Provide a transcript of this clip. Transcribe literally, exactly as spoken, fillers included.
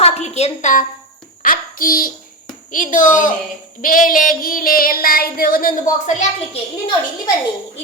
ಹಾಕ್ಲಿಕ್ಕೆ ಎಂತ ಅಕ್ಕಿ, ಇದು ಬೇಳೆ ಗೀಳೆ ಎಲ್ಲ ಇದು ಒಂದೊಂದು ಬಾಕ್ಸ್ ಅಲ್ಲಿ ಹಾಕ್ಲಿಕ್ಕೆ. ಇಲ್ಲಿ ನೋಡಿ, ಇಲ್ಲಿ ಬನ್ನಿ.